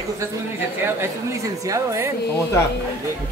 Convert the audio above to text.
Usted es un licenciado, es un licenciado, ¿eh? ¿Cómo está?